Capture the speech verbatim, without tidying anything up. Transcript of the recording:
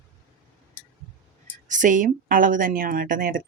Same അളവ് തന്നെയാണ് കേട്ടോ നേരത്തെ.